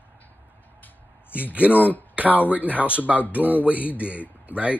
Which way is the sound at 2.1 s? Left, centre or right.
Right.